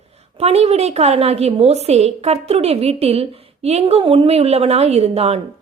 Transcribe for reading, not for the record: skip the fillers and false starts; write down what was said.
பணிவிடைக்காரனாகிய மோசே கர்த்தருடைய வீட்டில் எங்கும் உண்மையுள்ளவனாயிருந்தான்.